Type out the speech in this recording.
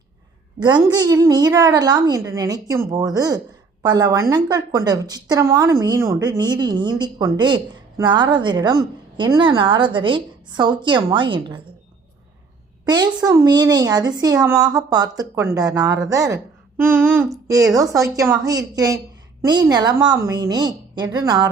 கங்கையில் நீராடலாம் என்று நினைக்கும் போது பல வண்ணங்கள் கொண்ட விசித்திரமான மீன் ஒன்று நீரில் நீந்தி கொண்டே நாரதரிடம், என்ன நாரதரே, சௌக்கியமா என்றது. பேசும் மீனை அதிசயமாக பார்த்து கொண்ட நாரதர், ஏதோ சௌக்கியமாக இருக்கிறேன், நீ நலமா மீனே என்று.